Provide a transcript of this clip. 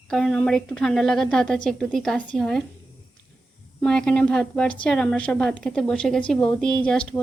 কারণ আমার একটু ঠান্ডা লাগার ধাত আছে, একটুতেই কাশি হয়। মা এখানে ভাত বাড়ছে আর আমরা সব ভাত খেতে বসে গেছি। বৌদি এই জাস্ট।